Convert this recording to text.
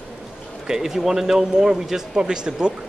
Okay, if you want to know more, we just published a book.